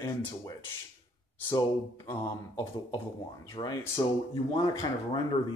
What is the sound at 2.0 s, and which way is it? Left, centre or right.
Speech, centre.